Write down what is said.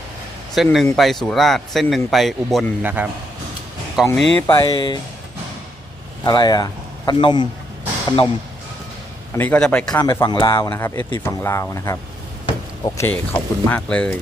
เส้นหนึ่งไปสุราษฎร์เส้นหนึ่งไปอุบลนะครับ กล่องนี้ไป อะไรอ่ะ พนม พนม อันนี้ก็จะไปข้ามไปฝั่งลาวนะครับ FC ฝั่งลาวนะครับ โอเค ขอบคุณมากเลย